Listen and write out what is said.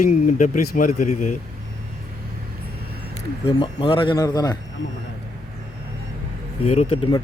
Debris மாதிரி தெரியுது. இது மகாராஜா நகர் தானே? ஆமாம். இது 28 மீட்டர்.